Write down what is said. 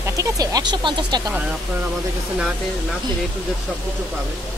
ঠিক আছে, 150 টাকা হবে। আর আপনারা আমাদের কাছে নাচের A to Z সব কিছু পাবেন।